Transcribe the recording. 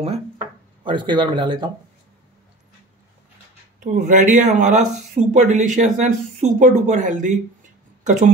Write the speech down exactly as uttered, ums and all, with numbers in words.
मैं और इसको एक बार मिला लेता हूँ। तो रेडी है हमारा super delicious and super duper healthy kachumber.